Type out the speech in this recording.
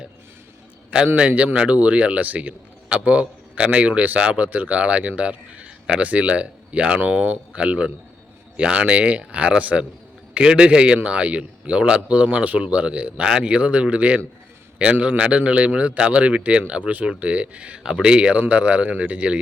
தன்னெஞ்சம் நடுவுரி அல்ல செய்யும். அப்போது கண்ணகியினுடைய சாபத்திற்கு ஆளாகின்றார். கடைசியில் யானோ கல்வன் யானே அரசன் கெடுக என் ஆயுள். எவ்வளோ அற்புதமான சொல் பாருங்க. நான் இறந்து விடுவேன் என்ற நடுநிலையிலிருந்து தவறி விட்டேன் அப்படின்னு சொல்லிட்டு அப்படியே இறந்துடுறாருங்க நெடுஞ்செழியன்.